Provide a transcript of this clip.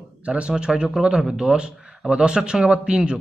4-এর সঙ্গে 6 যোগ করলে কত হবে? 10। আবার 10-এর সঙ্গে আবার 3 যোগ।